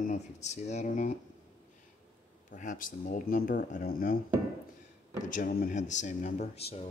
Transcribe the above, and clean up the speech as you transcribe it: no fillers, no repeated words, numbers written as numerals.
Don't know if you can see that or not. Perhaps the mold number, I don't know. The gentleman had the same number, so.